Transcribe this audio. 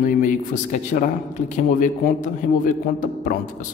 No e-mail que você quer tirar, clique em remover conta, pronto, pessoal.